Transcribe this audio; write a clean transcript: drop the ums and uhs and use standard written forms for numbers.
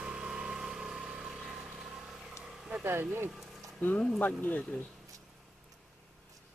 នៅតែនេះ បាច់និយាយទេ។